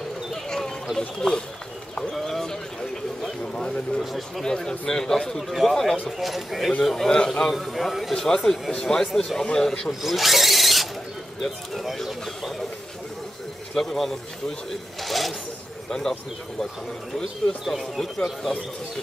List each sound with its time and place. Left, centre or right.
0.3 s a sound: centre
0.9 s speech: centre
2.1 s a sound: centre
3.5 s a man's voice: centre
5.5 s speech: centre
6.8 s a man's voice: centre
7.5 s speech: centre
8.1 s a man's voice: centre
9.8 s speech: centre
13.7 s a man's voice: centre
15.9 s a man's voice: centre
17.6 s speech: centre